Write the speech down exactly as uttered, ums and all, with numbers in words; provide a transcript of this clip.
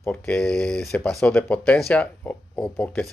porque se pasó de potencia o, o porque se